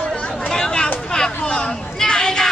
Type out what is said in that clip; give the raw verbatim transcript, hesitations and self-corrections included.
ในนามสมาคม ใน